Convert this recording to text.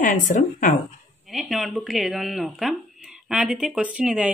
ആൻസറും ആവും. അങ്ങനെ നോട്ട്ബുക്കിൽ എഴുതുമെന്ന് നോക്കാം. ആദ്യത്തെ ക്വസ്റ്റ്യൻ ഇതായിരിക്കും.